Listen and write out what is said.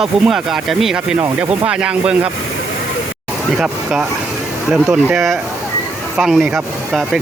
ผู้เมื่อก็อาจจะมีครับพี่น้องเดี๋ยวผมพายางเบิงครับ นี่ครับก็ เริ่มต้นแต่ ฟังนี่ครับก็เป็น